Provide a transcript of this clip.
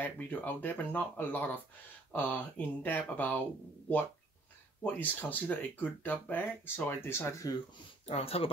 Video out there, but not a lot of in-depth about what is considered a good dubbag. So I decided to talk about.